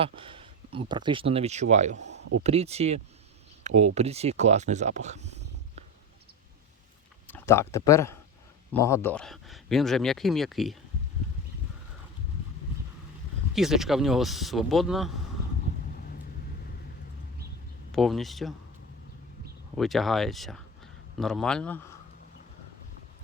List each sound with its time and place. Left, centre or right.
0.0 s speech: centre
2.0 s a sound: right
2.4 s speech: right
7.3 s speech: centre
13.5 s speech: centre
17.9 s speech: centre
19.7 s speech: centre